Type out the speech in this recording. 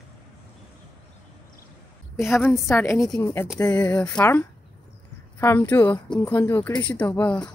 We haven't started anything at the farm. Farm tu, ingkhon tu karishi tauba.